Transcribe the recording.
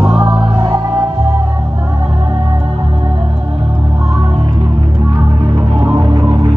Come on.